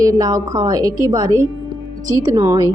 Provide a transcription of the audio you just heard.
লাউ খাওয়া একেবারে উচিত নয়।